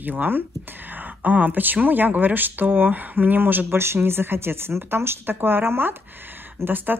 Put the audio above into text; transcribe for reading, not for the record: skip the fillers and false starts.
Почему я говорю, что мне может больше не захотеться? Ну, потому что такой аромат достаточно.